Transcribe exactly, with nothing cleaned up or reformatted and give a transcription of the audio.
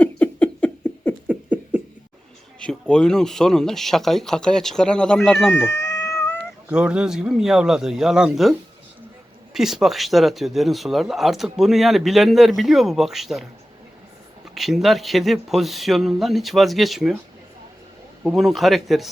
Şimdi oyunun sonunda şakayı kakaya çıkaran adamlardan bu. Gördüğünüz gibi miyavladı, yalandı. Pis bakışlar atıyor derin sularda. Artık bunu yani bilenler biliyor bu bakışları. Kindar kedi pozisyonundan hiç vazgeçmiyor. Bu bunun karakteri.